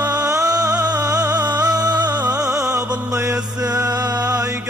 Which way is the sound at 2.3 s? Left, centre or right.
Right.